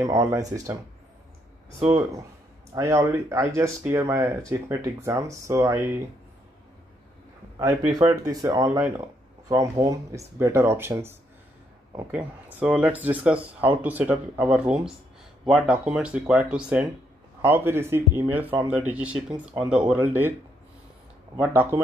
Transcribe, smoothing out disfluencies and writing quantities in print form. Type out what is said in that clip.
Online system. So I just clear my Chiefmate exams, so I prefer this online from home is better options. Okay, so let's discuss how to set up our rooms, what documents required to send, how we receive email from the DG Shippings on the oral date, what documents.